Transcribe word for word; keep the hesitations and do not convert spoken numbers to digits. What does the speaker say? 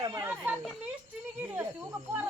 सारखी मी इष्टीने गेली असती उगा पोरं.